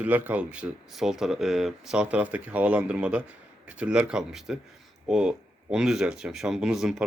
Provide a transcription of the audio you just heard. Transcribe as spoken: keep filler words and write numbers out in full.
Pütürler kalmıştı. Sol tara- e, sağ taraftaki havalandırmada pütürler kalmıştı. O onu düzelteceğim. Şu an bunu zımpara.